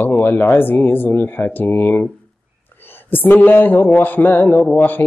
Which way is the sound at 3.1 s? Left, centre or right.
Left.